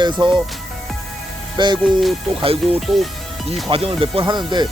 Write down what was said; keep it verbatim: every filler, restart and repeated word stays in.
해서 빼고 또 갈고 또 이 과정을 몇 번 하는데.